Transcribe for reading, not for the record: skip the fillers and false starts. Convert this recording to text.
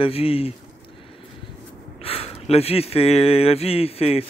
La vie, c'est